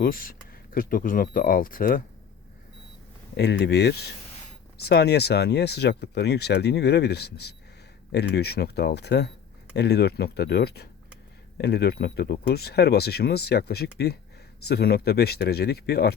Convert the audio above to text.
49.6, 51, saniye saniye sıcaklıkların yükseldiğini görebilirsiniz. 53.6, 54.4, 54.9. Her basışımız yaklaşık bir 0.5 derecelik bir artış.